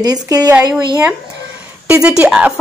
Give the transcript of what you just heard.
Series के लिए आई हुई है। टीजीटी।